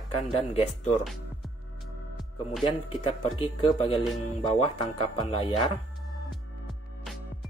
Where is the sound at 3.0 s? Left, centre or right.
Centre.